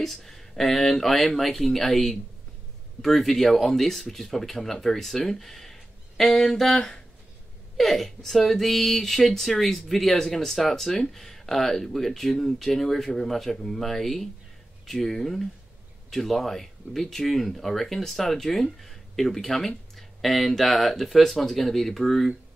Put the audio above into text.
And I am making a brew video on this, which is probably coming up very soon. And yeah, so the shed series videos are going to start soon. We've got June, January, February, March, April, May, June, July. It'll be June, I reckon. The start of June, it'll be coming. And the first ones are going to be the brew.